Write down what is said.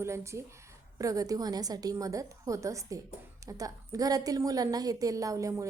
मुलांची प्रगती होण्यासाठी मदत होत असते. आता घरातील मुलांना हे तेल लावल्यामुळे.